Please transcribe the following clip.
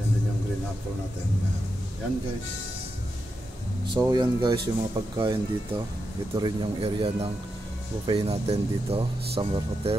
Yan din yung green apple natin. Yan guys. So yan guys yung mga pagkain dito. Ito rin yung area ng buffet natin dito, Somewhere Hotel.